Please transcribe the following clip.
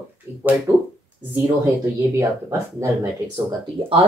Equal to 0 है, तो ये भी आपके पास नल मैट्रिक्स होगा। तो ये